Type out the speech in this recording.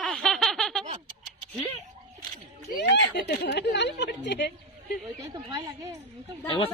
লাল পড়ছে। ওইটাই তো ভয় লাগে। একবার।